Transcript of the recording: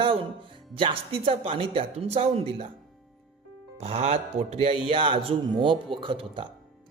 लावून जास्तीचा पाणी त्यातून जाऊन दिला. भात पोटऱ्या या आजू मोप वखत होता.